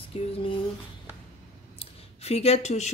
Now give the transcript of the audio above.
Excuse me. Figure 2.